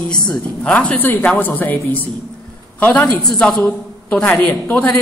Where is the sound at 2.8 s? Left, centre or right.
Centre.